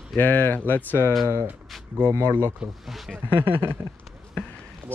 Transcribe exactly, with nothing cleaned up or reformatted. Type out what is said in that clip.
Yeah, let's uh, go more local. Okay.